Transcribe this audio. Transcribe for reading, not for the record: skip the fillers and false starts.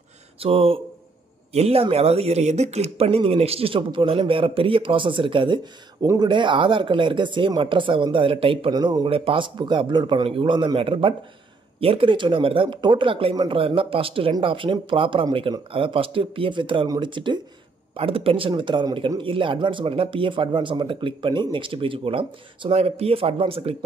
So எல்லாமே, அதாவது இதில் எது கிளிக் பண்ணி நீங்கள் நெக்ஸ்ட் ஸ்டெப் போனாலும் வேறு பெரிய ப்ராசஸ் இருக்காது. உங்களுடைய ஆதார் கார்டில் இருக்க சேம் அட்ரஸை வந்து அதில் டைப் பண்ணணும், உங்களுடைய பாஸ்புக்கை அப்லோட் பண்ணணும், இவ்வளோ தான் மேட்டர். பட் ஏற்கனவே சொன்ன மாதிரி தான் டோட்டலாக கிளைம் பண்ணுறாருன்னா ஃபஸ்ட்டு ரெண்டு ஆப்ஷனையும் ப்ராப்பராக முடிக்கணும். அதாவது first PF withdrawal முடிச்சுட்டு அடுத்து பென்ஷன் வித்ட்ராவல் முடிக்கணும். இல்லை அட்வான்ஸ் மட்டும்னா பிஎஃப் அட்வான்ஸை மட்டும் கிளிக் பண்ணி நெக்ஸ்ட் பேஜ் போகலாம். ஸோ நான் இப்போ பிஎஃப் அட்வான்ஸை கிளிக்